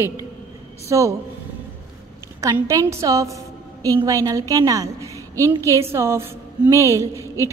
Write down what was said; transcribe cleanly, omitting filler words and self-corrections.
So, contents of inguinal canal: in case of male, it